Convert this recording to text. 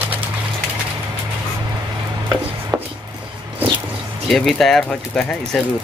ये भी तैयार हो चुका है, इसे भी।